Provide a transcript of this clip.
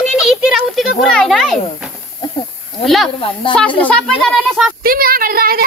नि इति र उतिको कुरा होइन है। ल ससले सबैजनाले सस तिमी अगाडि राखिदे।